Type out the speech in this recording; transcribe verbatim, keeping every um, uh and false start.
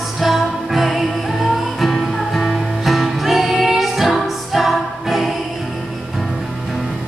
Stop me. Please don't stop me.